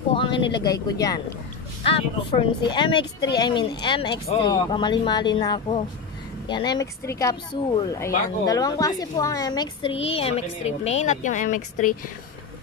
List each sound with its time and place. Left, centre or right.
0.1 s speech: left